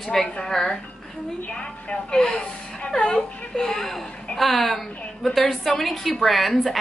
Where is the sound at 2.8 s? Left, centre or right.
Centre.